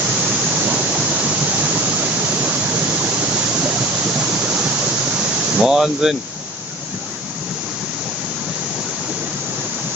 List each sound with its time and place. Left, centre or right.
0.6 s waterfall: centre
5.6 s speech: centre